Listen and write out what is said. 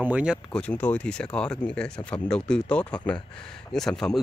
Mới nhất của chúng tôi thì sẽ có được những cái sản phẩm đầu tư tốt hoặc là những sản phẩm.